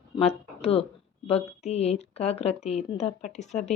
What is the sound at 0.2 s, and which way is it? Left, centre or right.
A woman's voice, left.